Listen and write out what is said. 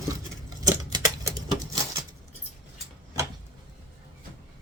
(no speech)